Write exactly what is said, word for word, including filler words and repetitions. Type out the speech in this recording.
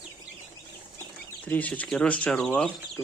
Трішечки розчарував.